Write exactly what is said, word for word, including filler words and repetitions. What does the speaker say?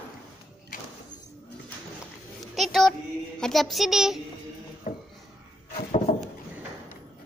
Titut, hadap sini.